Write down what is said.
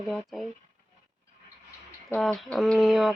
দোয়া চাই। তো আমিও।